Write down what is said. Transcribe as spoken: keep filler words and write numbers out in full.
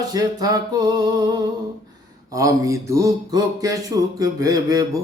পাশে থাকো। আমি দুঃখকে সুখ ভেবে।